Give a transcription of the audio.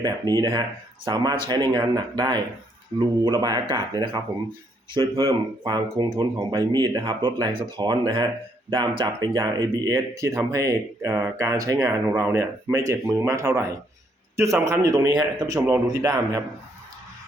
แบบนี้นะฮะสามารถใช้ในงานหนักได้รูระบายอากาศเนี่ยนะครับผมช่วยเพิ่มความคงทนของใบมีดนะครับลดแรงสะท้อนนะฮะด้ามจับเป็นยาง ABS ที่ทำให้การใช้งานของเราเนี่ยไม่เจ็บมือมากเท่าไหร่ จุดสำคัญอยู่ตรงนี้ฮะท่านผู้ชมลองดูที่ด้ามครับ